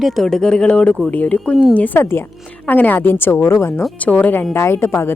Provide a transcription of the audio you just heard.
തൊടുകറികളോട് കൂടിയൊരു കുഞ്ഞ് സദ്യ. അങ്ങനെ ആദ്യം ചോറ് വന്നു. ചോറ് രണ്ടായിട്ട്.